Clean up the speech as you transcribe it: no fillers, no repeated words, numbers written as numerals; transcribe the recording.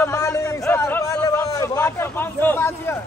मालिक 100 रुपया लेबै।